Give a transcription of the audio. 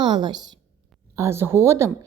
А згодом.